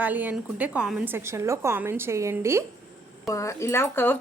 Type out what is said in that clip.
అనుకుంటే కామెంట్ సెక్షన్లో కామెంట్ చేయండి. ఇలా కర్వ్.